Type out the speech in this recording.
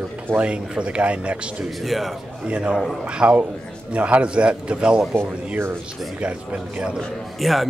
Playing for the guy next to you. Yeah. You know, how does that develop over the years that you guys have been together? Yeah, I